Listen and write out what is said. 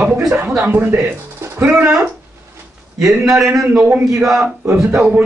보겠어? 아무도 안 보는데. 그러나 옛날에는 녹음기가 없었다고.